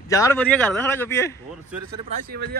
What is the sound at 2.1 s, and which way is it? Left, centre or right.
Speech, right.